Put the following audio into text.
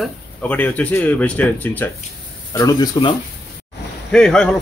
ఒకటి వచ్చేసి వెజిటేరియన్ చించాయ్, రెండు తీసుకుందాం. Hey hi hello.